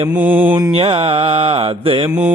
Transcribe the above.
Μουνιά, δε.